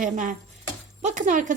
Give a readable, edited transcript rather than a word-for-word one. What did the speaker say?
Hemen. Bakın arkadaşlar.